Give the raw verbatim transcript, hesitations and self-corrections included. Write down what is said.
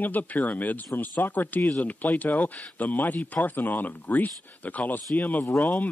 Of the pyramids from Socrates and Plato, the mighty Parthenon of Greece, the Colosseum of Rome,